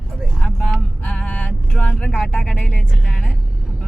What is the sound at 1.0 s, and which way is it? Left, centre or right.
Speech, left.